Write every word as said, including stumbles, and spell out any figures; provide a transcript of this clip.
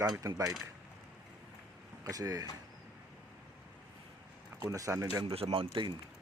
Gamit ng bike. Kasi ako nasanay lang doon sa mountain.